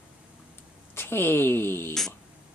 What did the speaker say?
T.